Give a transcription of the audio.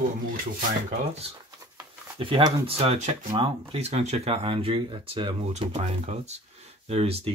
Immortal Playing Cards. If you haven't checked them out, please go and check out Andrew at Immortal Playing Cards. There is the